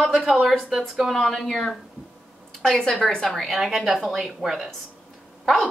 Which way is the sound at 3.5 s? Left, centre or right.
Centre.